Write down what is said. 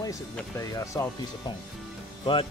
Replace it with a solid piece of foam. But